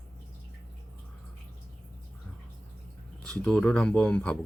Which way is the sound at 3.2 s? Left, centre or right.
Centre.